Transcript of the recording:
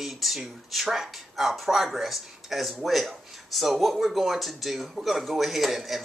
Need to track our progress as well. So what we're going to do, we're going to go ahead and